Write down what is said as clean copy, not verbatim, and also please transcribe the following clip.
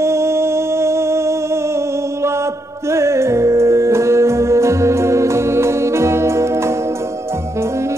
A te.